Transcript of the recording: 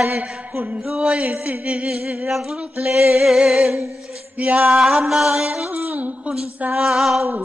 คุณด้วยเสียงเพลง ยามนั้นคุณเศร้า